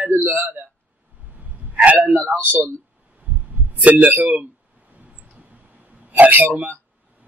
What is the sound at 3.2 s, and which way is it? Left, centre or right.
Heart sounds, right.